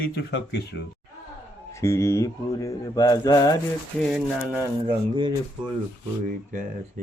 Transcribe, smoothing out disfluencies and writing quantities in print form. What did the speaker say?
তো সব কিছু। শ্রীপুরের বাজারেতে নানান রঙের ফুল ফুইটাছে।